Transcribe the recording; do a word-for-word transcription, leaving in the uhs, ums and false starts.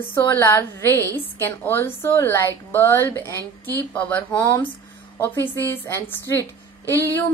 Solar rays can also light bulb and keep our homes, offices and street.